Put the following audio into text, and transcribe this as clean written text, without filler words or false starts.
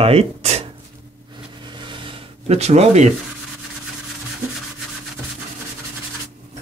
Right. Let's rub it.